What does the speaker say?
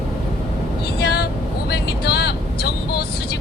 인약 500m 앞 정보 수집.